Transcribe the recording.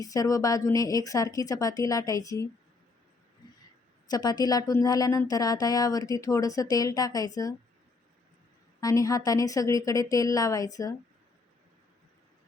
सर्व बाजूने एकसारखी चपाती लाटायची. चपाती लाटून झाल्यानंतर आता यावरती थोडंसं तेल टाकायचं आणि हाताने सगळीकडे तेल लावायचं.